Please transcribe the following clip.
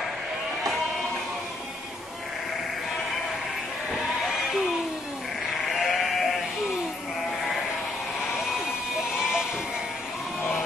(no speech)